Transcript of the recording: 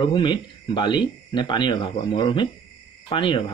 মৰুভূমিত বালি নে পানীৰ অভাৱ হয়? মৰুভূমিত পানীৰ অভাৱ।